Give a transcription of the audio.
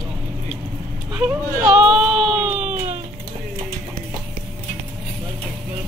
Oh.